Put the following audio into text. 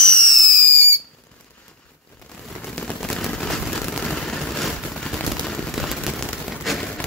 (no speech)